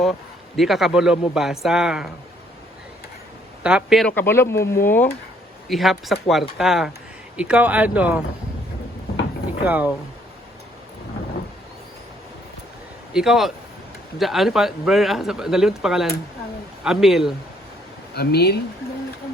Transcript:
Di ka kabalo mo basa. Pero kabalo mo mo ihap sa kwarta. Ikaw ano? Ikaw. Ikaw, ano pa, nalimot pangalan? Amil. Amil?